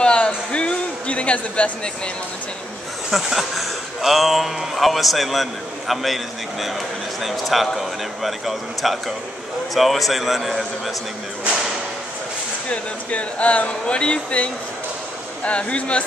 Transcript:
Who do you think has the best nickname on the team? I would say London. I made his nickname up, and his name's Taco, and everybody calls him Taco. So I would say London has the best nickname on the team. That's good, that's good. What do you think, who's most